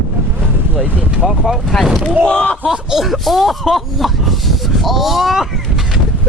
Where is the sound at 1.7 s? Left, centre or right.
Centre.